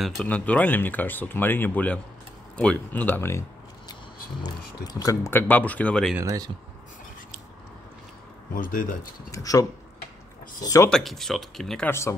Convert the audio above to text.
Натуральный, мне кажется, вот в малине более... Ой, ну да, малине. Все, можешь как бабушкино варенье, знаете. Можешь доедать. Так что все-таки, мне кажется,